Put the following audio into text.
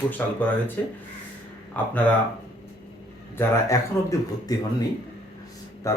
Course চালু করা হয়েছে। আপনারা যারা এখন অবধি ভর্তি হননি তারা।